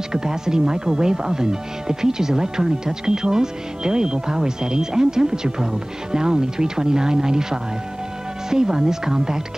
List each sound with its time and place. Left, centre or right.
0.1 s speech: right
8.5 s speech: centre